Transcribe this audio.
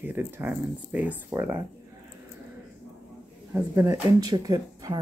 Time and space for that has been an intricate part.